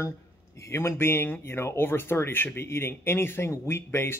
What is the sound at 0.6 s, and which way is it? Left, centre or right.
Speech, left.